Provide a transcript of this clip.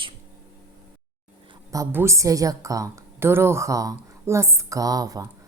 Бабуся яка дорога, ласкава.